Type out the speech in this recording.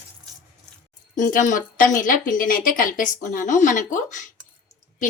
ఇంకా మొత్తం ఇలా పిండిని అయితే కలిపేసుకున్నాను. మనకు.